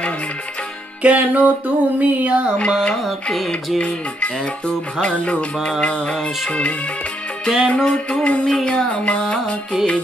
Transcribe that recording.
কেন তুমি আমাকে যে এত ভালোবাসো, কেন তুমি আমাকে।